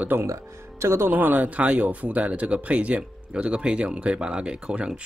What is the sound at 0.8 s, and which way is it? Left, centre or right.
Speech, right.